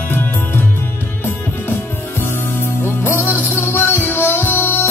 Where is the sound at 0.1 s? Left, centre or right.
Left.